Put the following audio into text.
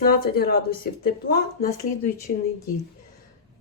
15 градусів тепла на слідуючій неділі.